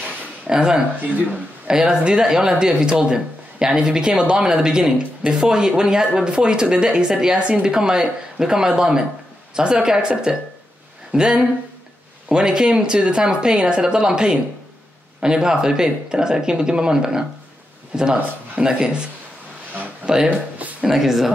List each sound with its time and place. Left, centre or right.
0.5 s speech: centre
20.1 s speech: centre
20.8 s speech: centre